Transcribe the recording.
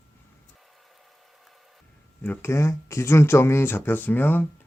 이렇게 기준점이 잡혔으면